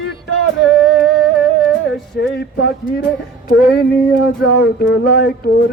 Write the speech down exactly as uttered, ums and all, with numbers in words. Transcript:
রে, সেই পাখিরে কই নিয়ে যাও দোলায় করে।